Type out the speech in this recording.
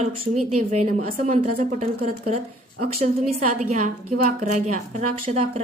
महालक्ष्मी देव्याय नमः असं मंत्राचं पठण करत करत अक्षर तुम्ही 7 घ्या किंवा 11 घ्या, कारण अक्षता 11.